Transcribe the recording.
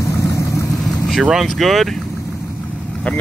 She runs good. I'm